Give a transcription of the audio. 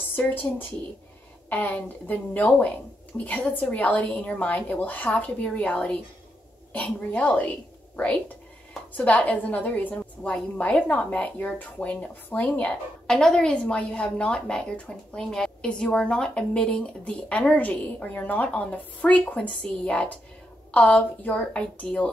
Certainty and the knowing, because it's a reality in your mind, it will have to be a reality in reality, right? So that is another reason why you might have not met your twin flame yet. Another reason why you have not met your twin flame yet is you are not emitting the energy, or you're not on the frequency yet of your ideal